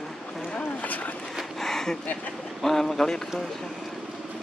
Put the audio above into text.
មកកលៀតឃើញ។